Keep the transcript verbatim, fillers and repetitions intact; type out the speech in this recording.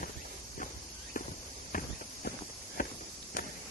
(no speech)